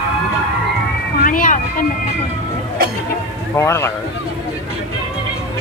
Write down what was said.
पानी आओ। फव्वारा लगा।